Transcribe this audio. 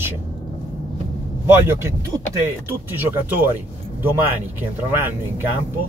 Voglio che tutti i giocatori domani che entreranno in campo